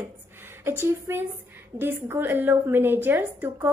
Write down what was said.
Achieving this goal allows managers to